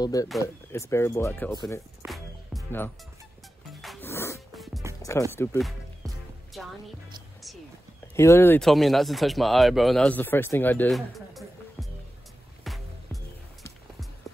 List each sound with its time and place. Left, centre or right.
0.0 s speech: centre
1.7 s music: centre
5.3 s speech: centre
8.2 s speech: centre
12.6 s music: centre